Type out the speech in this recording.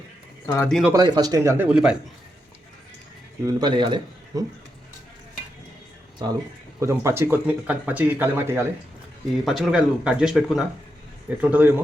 దీని లోపల ఫస్ట్ ఏం చేయాలంటే ఉల్లిపాయలు, ఈ ఉల్లిపాయలు వేయాలి. చాలు. కొంచెం పచ్చి కొత్తిమీర, పచ్చి కలిమాకు వేయాలి. ఈ పచ్చిమిరపకాయలు కట్ చేసి పెట్టుకున్నా, ఎట్లుంటుందో ఏమో.